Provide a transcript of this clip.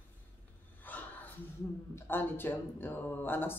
Anice, Ana.